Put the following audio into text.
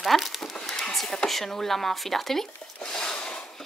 Vabbè, non si capisce nulla, ma fidatevi.